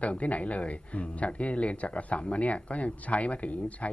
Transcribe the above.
ติมที่ไหนเลย จากที่เรียนจากอัสสัมมาเนี่ยก็ยังใช้มาถึงใช้